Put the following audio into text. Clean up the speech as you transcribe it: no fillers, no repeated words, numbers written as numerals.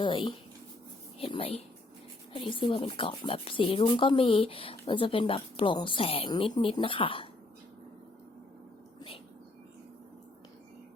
ย เห็นไหม อันนี้ซื้อมาเป็นกล่องแบบสีรุ้งก็มี มันจะเป็นแบบโปร่งแสงนิดๆนะคะ